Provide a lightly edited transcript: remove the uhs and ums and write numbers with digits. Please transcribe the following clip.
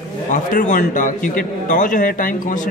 After 1 tau, क्योंकि टॉ जो है टाइम कांस्टेंट।